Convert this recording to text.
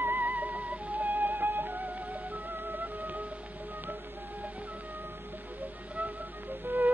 (no speech)